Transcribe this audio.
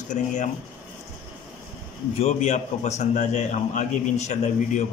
करेंगे हम। जो भी आपको पसंद आ जाए, हम आगे भी इंशाल्लाह वीडियो।